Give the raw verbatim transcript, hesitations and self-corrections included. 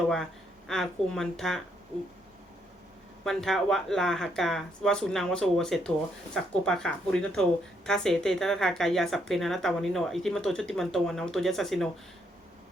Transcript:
วาอาคูมันทะ มันทะวะลาหกาวสุนังวโสเสโถสักกุปะขะปุรินโททัสเสเตทะทากายาสัพเพนานาตาวนิโนอิทิมโตชุติมันโตวานวโตยัสสสิโน